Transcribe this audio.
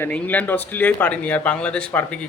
England অস্ট্রেলিয়াই পারেনি, আর বাংলাদেশ পারবে কি?